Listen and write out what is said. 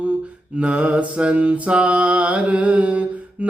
ન સંસાર.